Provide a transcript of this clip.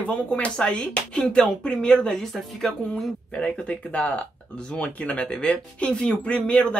Vamos começar aí. Então, o primeiro da lista fica com um... Pera aí que eu tenho que dar zoom aqui na minha TV. Enfim, o primeiro da